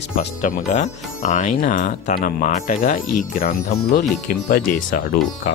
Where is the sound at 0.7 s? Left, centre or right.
Left.